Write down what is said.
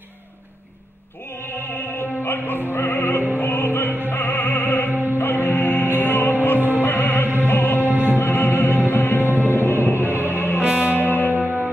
Tu al cospetto del ciel, che al mio cospetto sei.